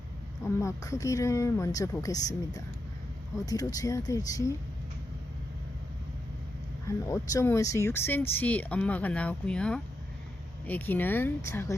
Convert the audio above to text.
엄마 크기를 먼저 보겠습니다. 어디로 재야 되지? 한 5.5에서 6cm 엄마가 나오고요. 애기는 작을